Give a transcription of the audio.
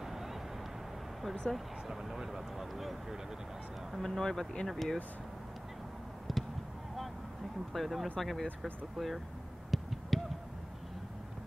What'd you say? I said I'm annoyed about the level. We figured everything else out. I'm annoyed about the interviews. I can play with them, but it's not going to be this crystal clear.